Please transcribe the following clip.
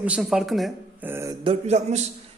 460'ın farkı ne? 460.